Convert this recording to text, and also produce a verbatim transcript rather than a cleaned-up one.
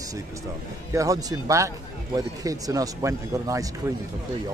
Superstar. Go hunting back where the kids and us went and got an ice cream for free.